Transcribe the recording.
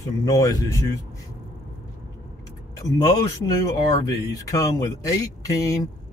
Some noise issues. Most new RVs come with 18